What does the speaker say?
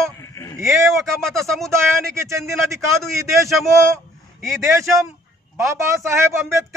ఏ ఒక మత సముదాయానికి చెందినది కాదు ఈ దేశము. ఈ దేశం బాబాసాహెబ్ అంబేద్కర్.